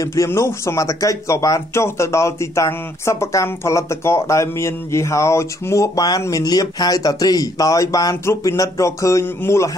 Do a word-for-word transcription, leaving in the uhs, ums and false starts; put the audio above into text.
ភ្លាមៗនោះ សមត្ថកិច្ចក៏បានចុះទៅដល់ទីតាំងសិប្បកម្មផលិតទឹកកកដែលមានយីហោឈ្មោះបានមានលៀបហៅតាទ្រី ដោយបានត្រួតពិនិត្យរកឃើញមូលហេតុ។